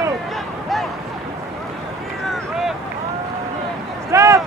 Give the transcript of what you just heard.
Stop!